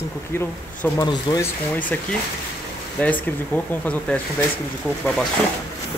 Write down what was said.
5 kg, somando os dois com esse aqui, 10 kg de coco. Vamos fazer o teste com 10 kg de coco babaçu.